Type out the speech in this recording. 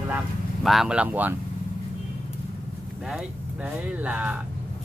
35 hoành. Đấy là.